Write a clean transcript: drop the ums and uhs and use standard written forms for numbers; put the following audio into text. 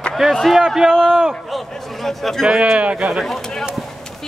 Okay, see up, yellow. Okay, yeah, I got it.